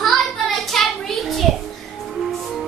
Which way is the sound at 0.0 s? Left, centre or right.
Centre.